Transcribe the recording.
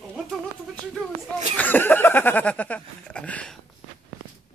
What you doing? Stop.